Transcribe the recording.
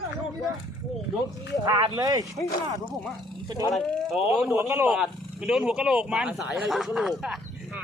ขาดเลย เฮ้ยขาดวะผมอ่ะ ไปโดน โดนหัวกะโหลกไปโดนหัวกะโหลกมัน สายอะไรโดนกระโหลก